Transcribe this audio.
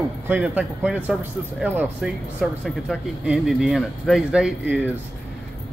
Clean and Thankful Cleaning Services, LLC, service in Kentucky and Indiana. Today's date is